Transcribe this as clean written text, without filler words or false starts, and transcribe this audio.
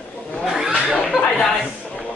I die.